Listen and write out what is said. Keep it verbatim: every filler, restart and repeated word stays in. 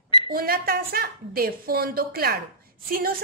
Una taza de fondo claro. Si no